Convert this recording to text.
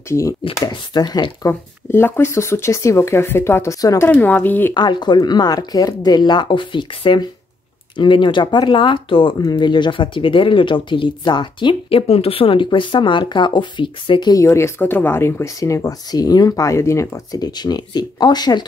Il test, ecco. L'acquisto successivo che ho effettuato sono tre nuovi alcol marker della Offixe. Ve ne ho già parlato, ve li ho già fatti vedere, li ho già utilizzati e appunto sono di questa marca Offixe che io riesco a trovare in questi negozi, in un paio di negozi dei cinesi. Ho scelto